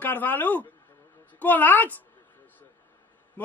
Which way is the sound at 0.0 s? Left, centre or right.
Left.